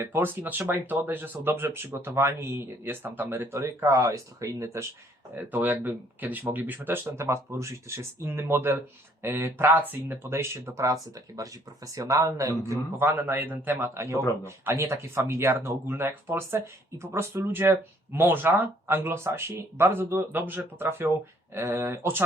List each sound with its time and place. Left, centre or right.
0.0 s speech: right
5.3 s speech: right